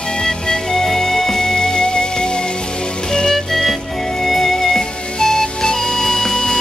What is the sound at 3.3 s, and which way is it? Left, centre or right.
Music, centre.